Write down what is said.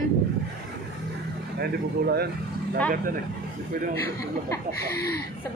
Ay, hindi bubula yan. Dagat yan eh. Hindi pwede magbula. Sa